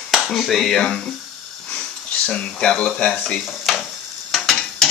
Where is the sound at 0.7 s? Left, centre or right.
Centre.